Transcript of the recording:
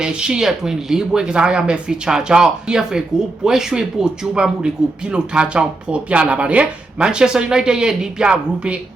၈ရက်အတွင်း၄ပွဲကစားရမယ့် fixture ကြောင့် EFL ကိုပွဲရွှေ့ဖို့ကြိုးပမ်းမှုတွေကိုပြုလုပ်ထားကြောင်းဖော်ပြလာပါတယ်။ Manchester United ရဲ့နည်းပြ Ruben